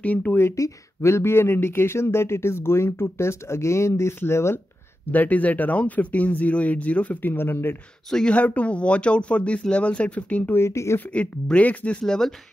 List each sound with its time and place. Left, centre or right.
0.0 s speech: centre
0.4 s speech: left
5.1 s speech: left
8.1 s speech: centre
10.5 s speech: left
11.1 s speech: centre